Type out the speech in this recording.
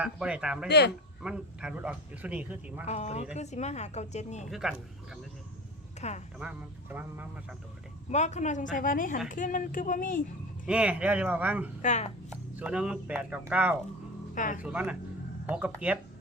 บ่ได้ตามเลย เด้ มันถ้าหลุดออกสุนี้คือสีมา อ๋อ ตัวนี้เลย คือสิมาหา97นี่ คือกันกันได้เลย ค่ะ แต่มาสามตัวเลย บ่ขน้อยสงสัยว่าในหันขึ้นมันคือบ่มี นี่เดี๋ยวจะบอกฟัง ค่ะ ส่วนหนึ่งมัน8กับ9 ค่ะ ส่วนมันน่ะ6กับ7